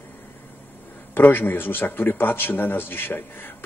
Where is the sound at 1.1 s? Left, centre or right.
Left.